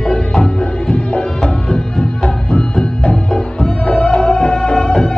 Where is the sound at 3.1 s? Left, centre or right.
Centre.